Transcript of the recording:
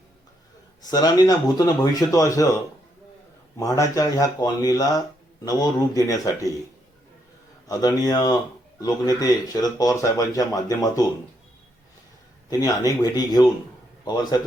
सरांनी ना भूतो न भविष्यतो असं म्हाडाच्या ह्या कॉलनीला नवं रूप देण्यासाठी आदरणीय लोकनेते शरद पवार साहेबांच्या माध्यमातून त्यांनी अनेक भेटी घेऊन पवारसाहेब.